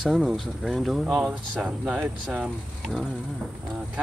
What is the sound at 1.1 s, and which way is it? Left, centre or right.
Speech, centre.